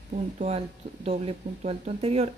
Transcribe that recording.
Punto alto, doble punto alto anterior.